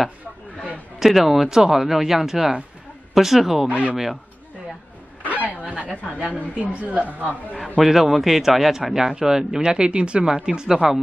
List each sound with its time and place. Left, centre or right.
0.9 s speech: centre
3.6 s speech: right
3.9 s a man's voice: centre
5.9 s a man's voice: centre
7.5 s a man's voice: centre